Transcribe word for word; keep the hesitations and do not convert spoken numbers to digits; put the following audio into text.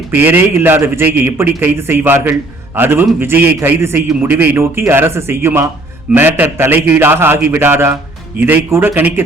பேரே இல்லாத விஜயை எப்படி கைது செய்வார்கள்? அதுவும் விஜயை கைது செய்யும் முடிவை நோக்கி அரசு செய்யுமா? மேட்டர் தலைகீழாக ஆகிவிடாதா? இதை கூட கணிக்க.